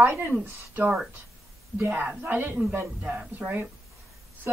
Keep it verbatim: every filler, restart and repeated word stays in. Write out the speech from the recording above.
I didn't start dabs. I didn't invent dabs, right?